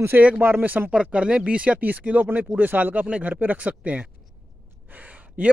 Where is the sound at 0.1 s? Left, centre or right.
Right.